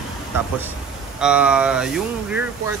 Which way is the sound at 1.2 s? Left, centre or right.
Centre.